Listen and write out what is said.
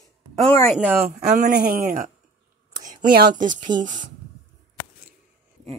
Alright, though, I'm gonna hang it up. We out this piece.